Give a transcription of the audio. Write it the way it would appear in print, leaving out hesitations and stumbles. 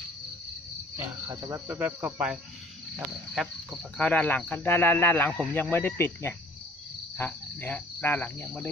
เนี่ยเขาจะแวบแวบเข้าไป แล้วแวบเข้าด้านหลังด้านหลังผมยังไม่ได้ปิดไง ฮะเนี่ยด้านหลังยังไม่ได้